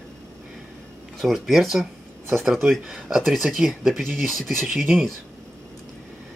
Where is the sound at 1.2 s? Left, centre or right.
Centre.